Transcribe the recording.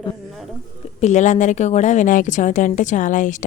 పిల్లలందరికీ కూడా వినాయక చవితి అంటే చాలా ఇష్టం.